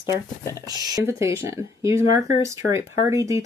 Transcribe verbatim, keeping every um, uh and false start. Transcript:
Start to finish. Invitation. Use markers to write party details.